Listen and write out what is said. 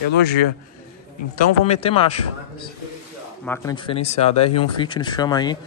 Elogia. Então vou meter marcha. Máquina diferenciada, R1 Fitness chama aí.